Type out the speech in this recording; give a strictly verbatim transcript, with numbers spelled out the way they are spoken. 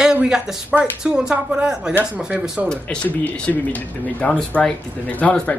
And we got the Sprite too on top of that. Like, that's my favorite soda. It should be, it should be the McDonald's Sprite. The McDonald's Sprite.